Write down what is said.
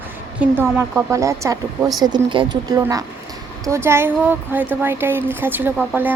কিন্তু আমার কপালে আর চাটুকুও সেদিনকে জুটলো না। তো যাই হোক, হয়তো বা এটাই লেখা ছিল কপালে।